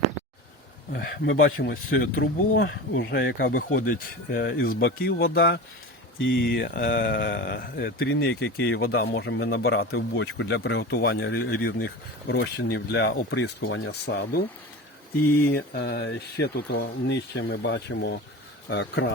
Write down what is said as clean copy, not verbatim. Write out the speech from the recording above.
Ми бачимо цю трубу, вже яка виходить із баків вода, і трійник, який вода можемо набирати в бочку для приготування різних розчинів для оприскування саду. І ще тут нижче ми бачимо кран.